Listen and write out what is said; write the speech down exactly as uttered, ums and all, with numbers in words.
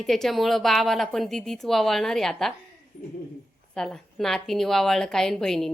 त्याच्यामुळं बाबाला पण दिदीच वावळणार आहे आता. चला, नातीने वावळलं काय आणि बहिणीने.